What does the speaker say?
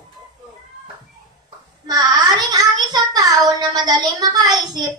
Maaaring ang isang tao na madaling makaisip.